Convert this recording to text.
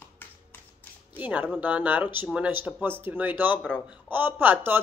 I naravno da naručimo nešto pozitivno i dobro. Opa, to.